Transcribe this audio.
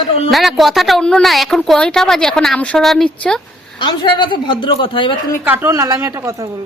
না না, কথাটা অন্য না। এখন কয়টা বাজে? এখন আমসরা নিচ্ছ? আমসরাটা তো ভদ্র কথা। এবার তুমি কাটো, নাহলে আমি একটা কথা বলবো।